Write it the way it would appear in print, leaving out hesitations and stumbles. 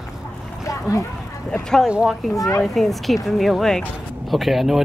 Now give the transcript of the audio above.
Probably walking is the only thing that's keeping me awake. Okay, I know I